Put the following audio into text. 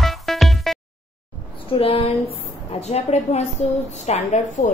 Students, આજે આપણે ભણશું standard 4.